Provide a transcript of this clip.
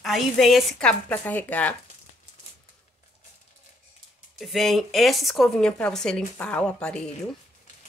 Aí vem esse cabo pra carregar. Vem essa escovinha pra você limpar o aparelho.